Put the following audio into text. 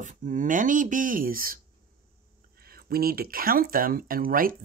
Many bees. We need to count them and write